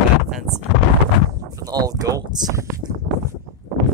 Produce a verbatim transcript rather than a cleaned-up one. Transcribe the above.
Bad fencing from the old goats.